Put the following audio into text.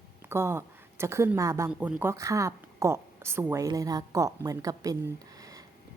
ก็จะขึ้นมาบางอนก็คาบเกาะสวยเลยนะเกาะเหมือนกับเป็น